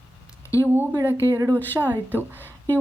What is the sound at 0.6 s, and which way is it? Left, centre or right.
Speech, right.